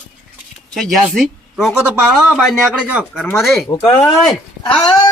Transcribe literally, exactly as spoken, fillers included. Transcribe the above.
છે જ્યાંસી. ટોકો તો પાડો, બહાર નીકળે જો ઘરમાંથી. ઓકય. આ.